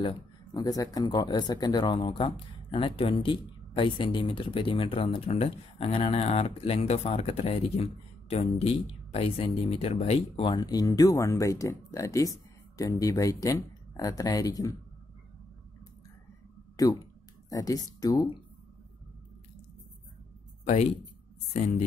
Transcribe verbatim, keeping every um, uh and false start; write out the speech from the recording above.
നമുക്ക് second second row നോക്കാം. ആണ് twenty pi centimetre perimeter വന്നിട്ടുണ്ട്. അങ്ങനെയാണ് arc length of ആർക്ക് എത്രയായിരിക്കും? Twenty pi centimetre by one into one by ten, that is twenty by ten. അത് എത്രയായിരിക്കും? Two, that is two pi centi.